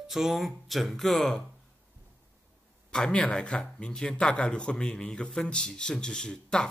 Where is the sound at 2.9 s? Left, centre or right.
Centre.